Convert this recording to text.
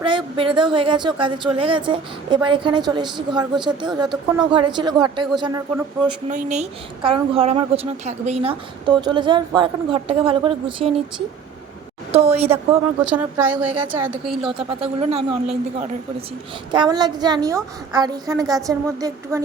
প্রায় বেড়ে দেওয়া হয়ে গেছে, ও কাজে চলে গেছে। এবার এখানে চলে এসেছি ঘর গোছাতে। ও যতক্ষণ ও ঘরে ছিল ঘরটা গোছানোর কোনো প্রশ্নই নেই, কারণ ঘর আমার গোছানো থাকবেই না। তো চলে যাওয়ার পর এখন ঘরটাকে ভালো করে গুছিয়ে নিচ্ছি। তো এই দেখো আমার গোছানো প্রায় হয়ে গেছে। আর দেখো এই লতা পাতাগুলো না আমি অনলাইন থেকে অর্ডার করেছি, কেমন লাগছে জানিও। আর এখানে গাছের মধ্যে একটুখানি।